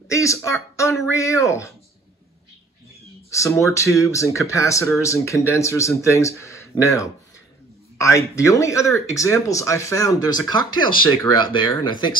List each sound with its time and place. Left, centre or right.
0.1 s speech: centre
3.3 s speech: centre